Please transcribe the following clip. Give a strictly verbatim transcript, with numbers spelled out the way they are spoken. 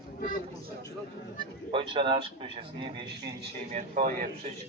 Ojcze nasz, któryś jest w niebie, święć się imię Twoje, przyjdź.